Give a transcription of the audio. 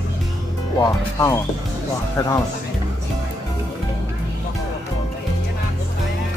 哇，烫哦！哇，太烫了。